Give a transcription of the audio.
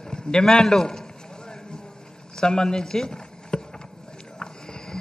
Demand సంబంధించి.